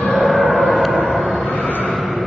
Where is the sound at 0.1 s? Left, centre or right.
Centre.